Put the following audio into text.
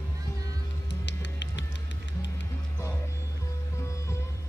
(no speech)